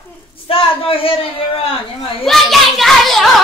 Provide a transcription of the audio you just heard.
Start no hit and run.